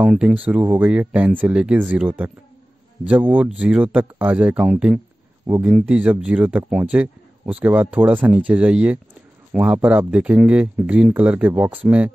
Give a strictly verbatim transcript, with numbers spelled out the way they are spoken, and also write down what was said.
Counting शुरू हो गई है टेन से लेके ज़ीरो तक। जब वो ज़ीरो तक आ जाए काउंटिंग, वो गिनती जब ज़ीरो तक पहुँचे, उसके बाद थोड़ा सा नीचे जाइए, वहाँ पर आप देखेंगे ग्रीन कलर के बॉक्स में।